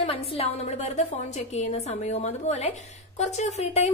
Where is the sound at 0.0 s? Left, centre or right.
Left.